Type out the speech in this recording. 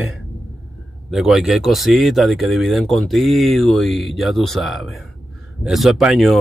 De cualquier cosita, de que dividen contigo y ya tú sabes. Eso es español.